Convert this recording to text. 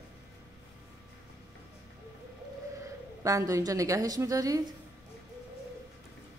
بند رو اینجا نگهش می‌دارید.